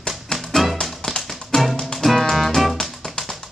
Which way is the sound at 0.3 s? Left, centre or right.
Centre.